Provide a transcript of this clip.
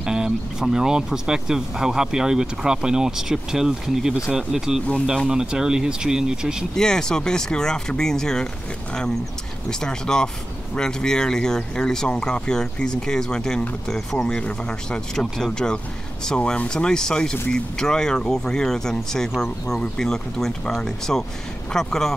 From your own perspective, how happy are you with the crop? I know it's strip tilled. Can you give us a little rundown on its early history and nutrition? Yeah, so basically we're after beans here. We started off relatively early here, early sown crop here. P's and K's went in with the 4 metre Vaderstad strip till drill. So it's a nice site to be drier over here than say where we've been looking at the winter barley. So crop got off.